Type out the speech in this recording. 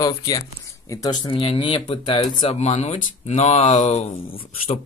И то, что меня не пытаются обмануть, но чтобы